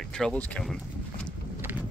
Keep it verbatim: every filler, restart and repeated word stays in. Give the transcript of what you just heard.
Trouble's coming.